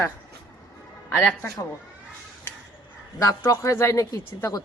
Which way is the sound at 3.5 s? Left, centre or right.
Left.